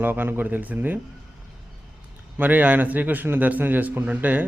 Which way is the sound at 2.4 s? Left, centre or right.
Right.